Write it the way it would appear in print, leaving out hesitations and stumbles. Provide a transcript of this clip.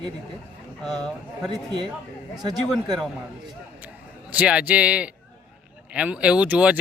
એ રીતે ફરીથી એ સજીવન કરવામાં આવ્યું છે. જે આજે એમ એવું જોવા.